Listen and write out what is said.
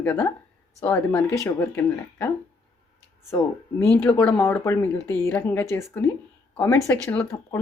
కదా, సో అది మనకి షుగర్ కింద లెక్క. సో మీ ఇంట్లో కూడా మామిడి పళ్ళు మిగిలితే ఈ రకంగా చేసుకుని కామెంట్ సెక్షన్లో తప్పకుండా.